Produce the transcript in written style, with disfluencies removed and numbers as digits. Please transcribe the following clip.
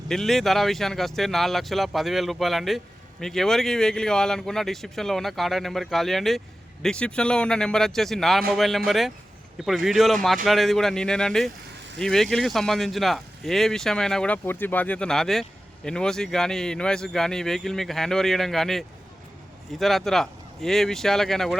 ఢిల్లీ ధర విషయానికి వస్తే 4,10,000 రూపాయలండి. మీకు ఎవరికి ఈ వెహికల్ కావాలనుకున్నా డిస్క్రిప్షన్లో ఉన్న కాంటాక్ట్ నెంబర్కి కాల్ చేయండి. డిస్క్రిప్షన్లో ఉన్న నెంబర్ వచ్చేసి నా మొబైల్ నెంబరే. ఇప్పుడు వీడియోలో మాట్లాడేది కూడా నేనేనండి. ఈ వెహికల్కి సంబంధించిన ఏ విషయమైనా కూడా పూర్తి బాధ్యత నాదే. ఎన్ఓసికి కానీ, ఇన్వాయిస్కి కానీ, ఈ వెహికల్ మీకు హ్యాండ్ ఓవర్ చేయడం కానీ, ఇతరత్ర ఏ విషయాలకైనా కూడా.